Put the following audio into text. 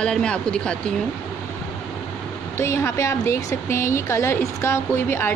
Colour मैं आपको दिखाती हूँ। तो यहाँ पे आप देख सकते हैं ये कलर इसका कोई भी।